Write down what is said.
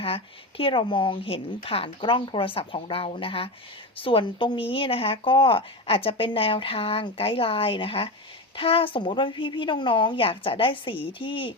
คะที่เรามองเห็นผ่านกล้องโทรศัพท์ของเรานะคะ ส่วนตรงนี้นะคะก็อาจจะเป็นแนวทาง guideline นะคะ ถ้าสมมุติว่าพี่ๆน้องๆอยากจะได้สีที่